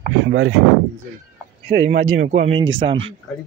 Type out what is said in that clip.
Habari. Hey, maji imekuwa mingi sana.